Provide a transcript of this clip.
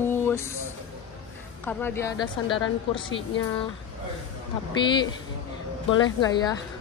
Karena dia ada sandaran kursinya. Tapi boleh nggak ya?